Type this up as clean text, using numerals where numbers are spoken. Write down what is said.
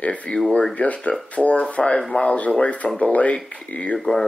If you were just 4 or 5 miles away from the lake, you're going